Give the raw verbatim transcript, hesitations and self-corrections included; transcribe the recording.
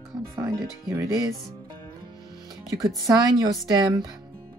Can't find it. Here it is. You could sign your stamp.